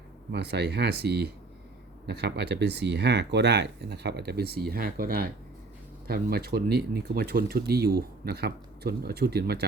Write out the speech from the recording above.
มาใส่ 5 4 นะครับอาจจะเป็น 4 5 ก็ได้นะครับ อาจจะเป็น 4 5 ก็ได้ ถ้ามาชนนี้นี่ก็มาชนชุดนี้อยู่นะครับ ชนเอาชุดอื่นมาจับ